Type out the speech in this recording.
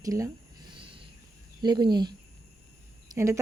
ഇല്ല അല്ലേ കുഞ്ഞേ? എന്റെ.